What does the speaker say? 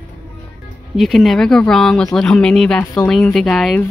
You can never go wrong with little mini Vaselines, you guys.